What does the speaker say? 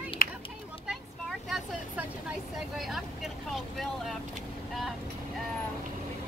Okay, well, thanks, Mark. That's such a nice segue. I'm going to call Will up. We